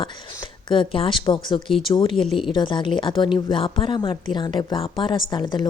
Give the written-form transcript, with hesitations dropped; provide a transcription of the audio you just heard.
Cash box ಕಿಜೋರಿಯಲ್ಲಿ ಇಡೋದಾಗಲಿ, ಅಥವಾ ನೀವು ವ್ಯಾಪಾರ ಮಾಡ್ತೀರಾ ಅಂದರೆ ವ್ಯಾಪಾರ ಸ್ಥಳದಲ್ಲೂ.